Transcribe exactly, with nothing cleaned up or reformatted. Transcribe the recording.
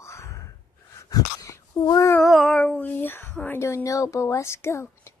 Where are we? I don't know, but let's go.